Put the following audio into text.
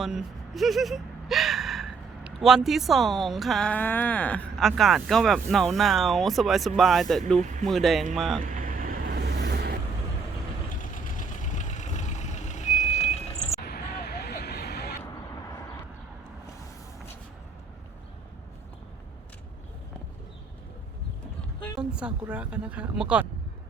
น วันที่2ค่ะ อากาศก็แบบหนาวหนาวสบายสบายๆแต่ดูมือแดงมาก ต้นซากุระกันนะคะ เมื่อก่อน